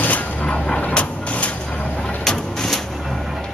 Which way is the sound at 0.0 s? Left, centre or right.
Left.